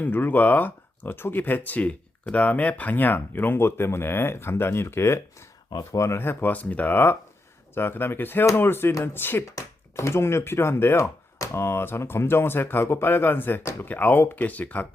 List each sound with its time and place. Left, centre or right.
0.0 s speech: left
6.1 s speech: left
6.5 s speech: left
9.9 s speech: left